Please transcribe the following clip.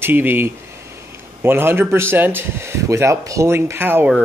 TV 100% without pulling power.